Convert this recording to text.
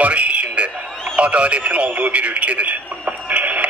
Barış içinde, adaletin olduğu bir ülkedir.